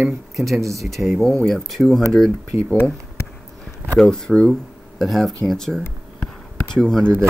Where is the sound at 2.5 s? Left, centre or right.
Right.